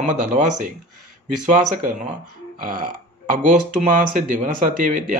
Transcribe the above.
මම දළ වශයෙන් විශ්වාස කරනවා අගෝස්තු මාසේ දෙවන සතිය වෙද්දී.